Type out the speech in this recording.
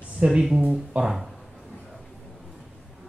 1.000 orang.